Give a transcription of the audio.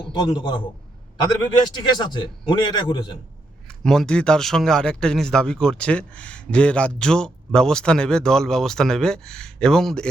তদন্ত করা হোক। তাদের বিরুদ্ধে এসটি কেস আছে, উনি এটা করেছেন। মন্ত্রী তার সঙ্গে আরেকটা জিনিস দাবি করছে যে রাজ্য ব্যবস্থা নেবে, দল ব্যবস্থা নেবে এবং।